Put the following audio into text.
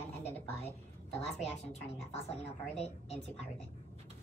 Ended by the last reaction turning that phosphoenolpyruvate into pyruvate.